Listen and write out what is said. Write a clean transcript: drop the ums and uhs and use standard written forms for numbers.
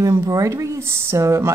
Embroidery so much.